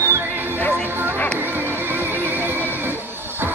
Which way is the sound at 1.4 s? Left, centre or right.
Right.